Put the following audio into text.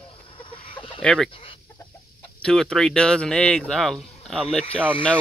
Every 2 or 3 dozen eggs, I'll let y'all know.